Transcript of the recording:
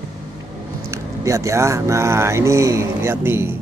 Lihat ya. Nah, ini lihat nih.